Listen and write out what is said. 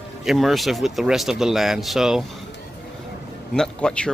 Immersive with the rest of the land, so not quite sure.